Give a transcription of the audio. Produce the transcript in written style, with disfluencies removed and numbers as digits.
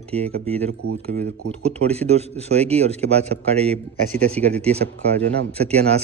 है, कभी इधर कूद कभी उधर कूद। खुद थोड़ी सी देर सोएगी और उसके बाद सबका ये ऐसी तैसी कर देती है, सबका जो ना सत्यानाश।